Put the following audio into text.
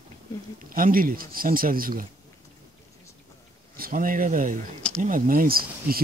ამ დილით 3 საათის უკან. სხვანაირად არის. იმათ მაინც იქ.